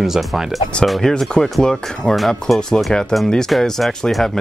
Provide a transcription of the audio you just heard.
As I find it. So here's a quick look, or an up-close look at them. These guys actually have